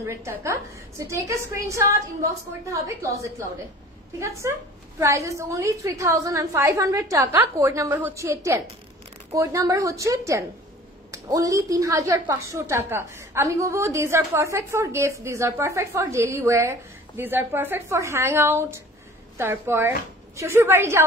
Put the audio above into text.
টাকা। So take a screenshot, inbox করতে হবে ক্লজেট ক্লাউডে, ঠিক আছে? Price is only 3500 টাকা। কোড নাম্বার হচ্ছে 10, কোড নাম্বার হচ্ছে 10, অনলি 3500 টাকা। আমি বলবো these are perfect for gift, these are perfect for daily wear, these are perfect for hang out, তারপর শ্বশুর বাড়ি যাওয়া।